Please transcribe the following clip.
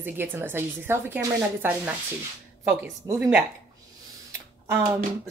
It gets unless I use the selfie camera, and I decided not to. Focus. Moving back.